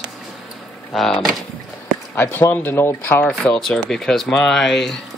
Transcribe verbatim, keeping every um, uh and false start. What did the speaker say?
Um, I plumbed an old power filter because my